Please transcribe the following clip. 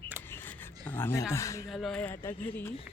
आम्ही आता निघालो आहे आता घरी.